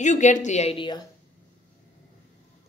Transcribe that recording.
You get the idea.